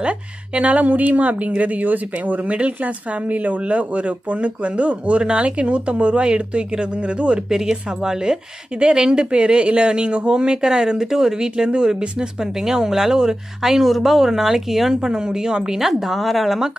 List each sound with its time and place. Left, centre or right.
0.6 s speech: right
2.5 s speech: right
7.4 s speech: centre
15.8 s speech: centre